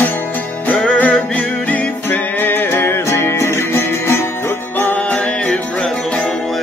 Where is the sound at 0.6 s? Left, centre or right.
Left.